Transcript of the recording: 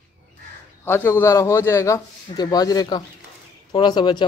आज का गुजारा हो जाएगा, उनके बाजरे का थोड़ा सा बचा।